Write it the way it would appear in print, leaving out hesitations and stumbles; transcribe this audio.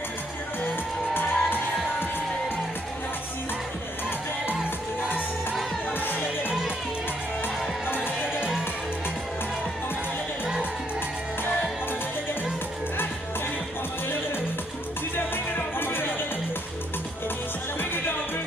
DJ, bring it down, bring it down. Bring it down, bring.